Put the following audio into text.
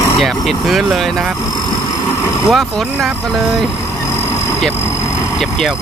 แจบติดพื้นเลยนะครับ กลัวฝนนะครับก็เลย เก็บเกี่ยว